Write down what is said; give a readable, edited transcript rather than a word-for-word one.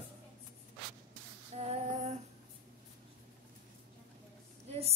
This.